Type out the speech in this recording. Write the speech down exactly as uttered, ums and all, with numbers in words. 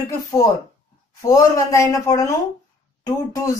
இருக்கு four. Four வந்தால் என்ன போடணும்? Two two.